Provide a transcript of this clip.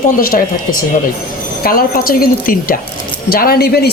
50 টাকা থাকতেছে। Sorry, colour পাচ্ছেন কিন্তু তিনটা। যারা নেবেন।